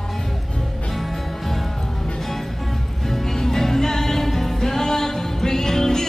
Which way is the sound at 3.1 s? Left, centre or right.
Centre.